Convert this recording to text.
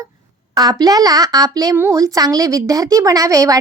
आपल्याला आपले मूल चांगले विद्यार्थी बनावे.